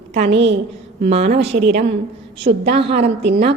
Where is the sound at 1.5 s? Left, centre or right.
Right.